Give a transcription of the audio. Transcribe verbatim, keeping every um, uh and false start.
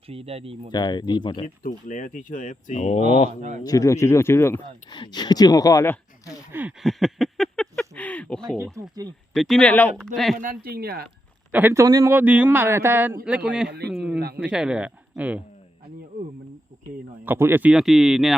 ได้ดีหมด ใช่ดีหมดอะ คิดถูกแล้วที่เชื่อ FC โอ้ ใช่ ชื่อเรื่องชื่อเรื่องชื่อเรื่อง ใช่ ชื่อหัวข้อแล้ว โอ้โห ไม่คิดถูกจริง แต่จริงเนี่ยเรา เดินวันนั้นจริงเนี่ย เราเห็นตรงนี้มันก็ดีมากเลยนะถ้าเล็กกว่านี้มันไม่ใช่เลยอะเออ อันนี้เออมันโอเคหน่อย ขอบคุณ FC ที่แนะนำ